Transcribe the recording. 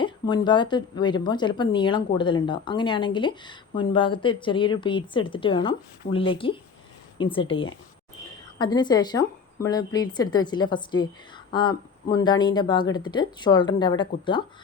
മുൻഭാഗത്ത് വരുമ്പോൾ ചിലപ്പോൾ നീളം കൂടുതലുണ്ടാവും. അങ്ങനെയാണെങ്കിൽ മുൻഭാഗത്ത് ചെറിയൊരു പ്ലീറ്റ്സ് എടുത്തിട്ട് വേണം ഉള്ളിലേക്ക് ഇൻസെർട്ട് ചെയ്യാൻ. അതിനുശേഷം നമ്മൾ പ്ലീറ്റ്സ് എടുത്ത് വെച്ചില്ല ഫസ്റ്റ്, ആ മുന്താണീന്റെ ഭാഗം എടുത്തിട്ട് ഷോൾഡറിന്റെ അവിടെ കുത്തുക.